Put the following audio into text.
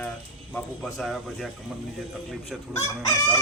બાપુ પાસે આવ્યા પછી આ કમરની જે તકલીફ છે થોડું ઘણું એમાં સારું.